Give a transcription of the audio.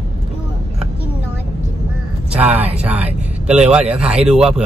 กินน้อยกับกินมาก ใช่ใช่ก็เลยว่าเดี๋ยวถ่ายให้ดูว่าเผื่อ